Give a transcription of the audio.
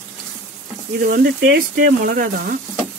இது வந்து டேஸ்டே மிளகா தான்.